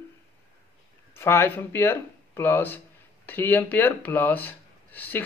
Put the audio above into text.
5 ampere plus 3 ampere plus 6।